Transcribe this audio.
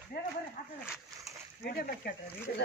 ಬೇಗ ಬರ್ರಿ, ಹಾಕಿ. ವಿಡಿಯೋ ಮಾಡ್ಕೊಟ್ರೆ.